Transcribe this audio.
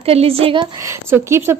कर लीजिएगा। So keep.